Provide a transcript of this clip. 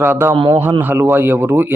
Mohan ಹಲ್ವಾಯಿಯವರು.